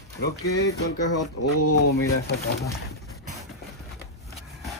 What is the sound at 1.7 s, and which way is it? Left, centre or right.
Speech, left.